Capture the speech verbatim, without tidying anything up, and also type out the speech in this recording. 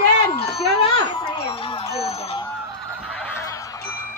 Daddy, shut up. Yes, I am. I'm a real daddy.